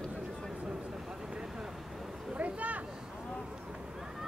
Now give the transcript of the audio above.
Добре са!